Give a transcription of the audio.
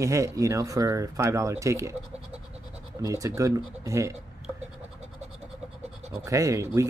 Hit, you know, for a $5 ticket. I mean, it's a good hit. Okay, we